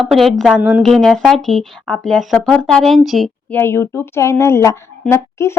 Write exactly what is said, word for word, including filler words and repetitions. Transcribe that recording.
Update जाणून घेण्यासाठी आपल्या सफर ताऱ्यांची या यूट्यूब चॅनलला नक्की.